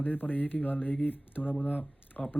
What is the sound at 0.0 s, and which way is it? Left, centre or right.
Speech, left.